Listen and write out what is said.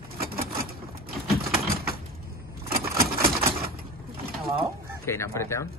Hello? Okay, now put it down.